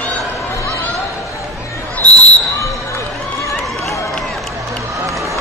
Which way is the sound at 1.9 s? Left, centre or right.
Centre.